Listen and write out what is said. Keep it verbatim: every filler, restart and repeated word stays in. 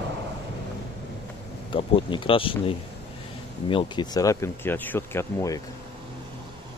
Капот не крашеный, мелкие царапинки от щетки от моек.